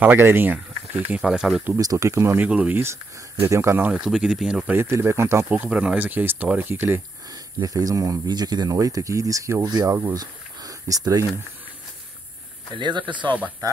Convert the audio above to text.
Fala galerinha, aqui quem fala é Fábio YouTube, estou aqui com meu amigo Luiz. Ele tem um canal no YouTube aqui de Pinheiro Preto, ele vai contar um pouco pra nós aqui a história aqui, que ele fez um vídeo aqui de noite aqui e disse que houve algo estranho, né? Beleza, pessoal? Boa tarde.